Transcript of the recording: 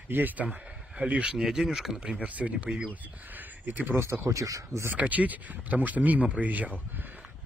Есть там лишняя денежка, например, сегодня появилась, и ты просто хочешь заскочить, потому что мимо проезжал.